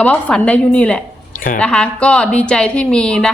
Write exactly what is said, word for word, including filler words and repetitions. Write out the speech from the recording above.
ว่าฝันได้อยู่นี่แหละ ครับ นะคะ ก็ดีใจที่มีนะ